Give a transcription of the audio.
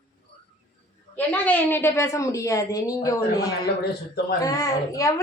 என்னங்க என்னிட்ட பேச முடியாது நீங்க ஒண்ணு. நல்லபடியா சுத்தமா இருங்க. எவ்வளோ.